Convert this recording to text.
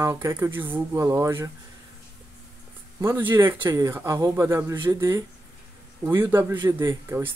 quer que eu divulgo a loja, manda um direct aí, @wgd, WillWGD, que é o